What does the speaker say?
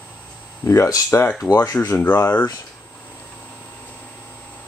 You got stacked washers and dryers.